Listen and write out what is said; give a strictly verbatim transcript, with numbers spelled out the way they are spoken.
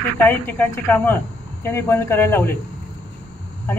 ते काही ठिकाणची कामं त्यांनी बंद करायला लावले. आणि.